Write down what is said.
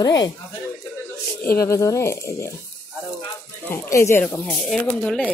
ধরে এইভাবে ধরে এই যে, হ্যাঁ এই যে এরকম, হ্যাঁ এরকম ধরলে।